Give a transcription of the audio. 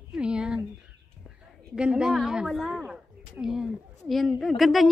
Ayan. Ganda niya. Wala. Ayan. Ayan. Ganda niya.